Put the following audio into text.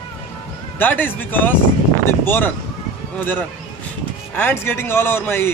That is because of the borer. You know, there are ants getting all over my